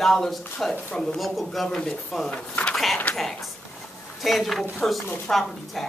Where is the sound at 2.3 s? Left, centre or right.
Centre.